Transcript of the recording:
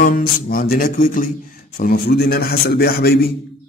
Comes وعندنا quickly، فالمفروض ان أنا هسأل بيها يا حبايبي.